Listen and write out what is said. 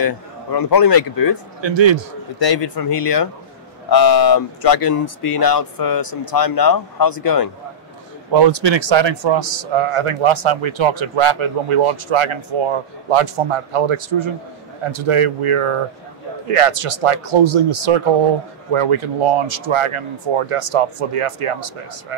We're on the Polymaker booth. Indeed. With David from Helio. Dragon's been out for some time now. How's it going? Well, it's been exciting for us. I think last time we talked at Rapid when we launched Dragon for large format pellet extrusion. And today it's just like closing a circle where we can launch Dragon for desktop for the FDM space, right?